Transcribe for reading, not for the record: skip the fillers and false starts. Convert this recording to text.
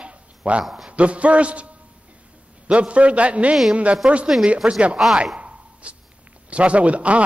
Wow. The first, that name, that first thing, the first you have I. Starts out with I.